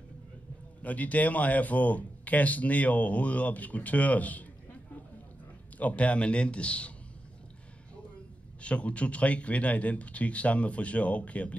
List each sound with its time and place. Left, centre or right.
0.8 s speech: left
5.8 s speech: left
8.5 s speech: left